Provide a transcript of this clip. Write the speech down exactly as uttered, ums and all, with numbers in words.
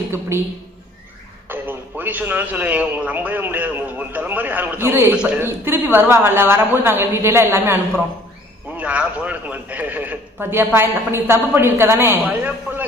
இருக்கு இப்படி? நீங்க பொய் சொன்னாலும் சொல்லுவீங்க, உங்களை நம்பவே முடியாது. உங்க தலைமுறை யார் கொடுத்தா? இரு, இப்ப திருப்பி வருவாங்கல்ல, வரும்போது நாங்க டீட்டெயிலா எல்லாமே அனுப்புறோம். நான் போன் எடுக்க மாட்டேன். பாத்தியா, அப்ப நீ தப்பு பண்ணிருக்க தானே? பயப்படல.